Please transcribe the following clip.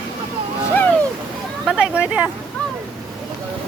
Bantay ko nito ha.